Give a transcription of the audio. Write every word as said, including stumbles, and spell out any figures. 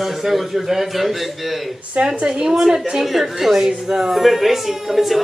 Want to sit with your dad, Grace? Big day. Santa, he wanted Tinker Toys though. Come here, Gracie. Come and sit with.